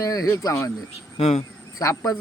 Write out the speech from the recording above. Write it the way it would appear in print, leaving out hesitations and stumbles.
हेच आव्हान आहे. सापच.